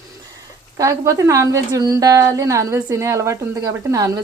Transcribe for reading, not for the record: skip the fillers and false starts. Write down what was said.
కాకపోతే non veg ఉండాలి, non veg తినే అలవాటు ఉంది కాబట్టి నాన్ వెజ్.